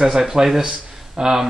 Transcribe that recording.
As I play this.